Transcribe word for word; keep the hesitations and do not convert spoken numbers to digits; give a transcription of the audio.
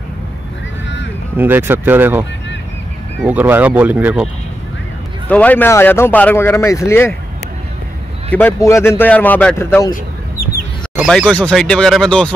देख सकते हो, देखो वो करवाएगा बॉलिंग देखो। तो भाई मैं आ जाता हूँ पार्क वगैरह में इसलिए कि भाई पूरा दिन तो यार वहाँ बैठ रहता हूँ। तो भाई कोई सोसाइटी वगैरह में दोस्त।